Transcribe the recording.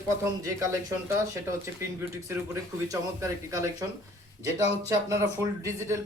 প্রথম যে কালেকশনটা সেটা হচ্ছে প্রিন্ট বিউটিক্সের উপরে খুবই চমৎকার একটি কালেকশন, যেটা হচ্ছে আপনারা ফুল ডিজিটাল।